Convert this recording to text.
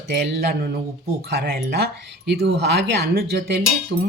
ಎಲ್ಲನೂ ಉಪ್ಪು ಖಾರ ಎಲ್ಲ. ಇದು ಹಾಗೆ ಅನ್ನದ ಜೊತೆಯಲ್ಲಿ ತುಂಬ.